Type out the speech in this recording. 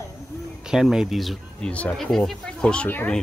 Ken made these cool posters.